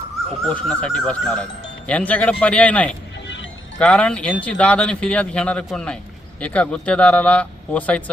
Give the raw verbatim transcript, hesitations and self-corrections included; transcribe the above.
उपोषणासाठी बसणार आहेत. यांच्याकडे पर्याय नाही, कारण यांची दाद आणि फिर्याद घेणारं कोण नाही. एका गुत्तेदाराला पोसायचं.